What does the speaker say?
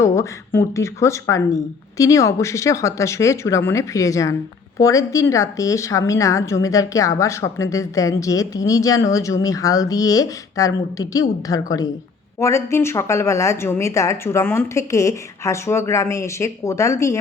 মূর্তির খোঁজ পাননি। তিনি অবশেষে হতাশ হয়ে চূড়ামনে ফিরে যান। পরের দিন রাতে স্বামীনাথ জমিদারকে আবার স্বপ্নাদেশ দেন যে তিনি যেন জমি হাল দিয়ে তার মূর্তিটি উদ্ধার করে। পরের দিন সকালবেলা জমিদার চূড়ামন থেকে হাসুয়া গ্রামে এসে কোদাল দিয়ে।